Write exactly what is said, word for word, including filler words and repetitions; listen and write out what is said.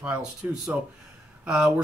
Piles too. So uh, we're